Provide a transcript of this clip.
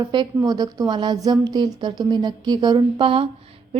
Perfect modak तुम्हाला जमतील, तर तुम्ही नक्की करून पहा.